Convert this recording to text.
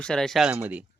हुशार आहे शाळेमध्ये.